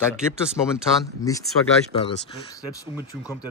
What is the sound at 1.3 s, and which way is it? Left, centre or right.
Speech, centre.